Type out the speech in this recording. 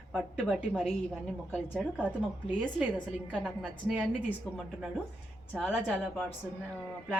పట్టుబట్టి మరీ ఇవన్నీ మొక్కలు ఇచ్చాడు. కాకపోతే మాకు ప్లేస్ లేదు అసలు. ఇంకా నాకు నచ్చినవన్నీ తీసుకోమంటున్నాడు. చాలా చాలా పార్ట్స్.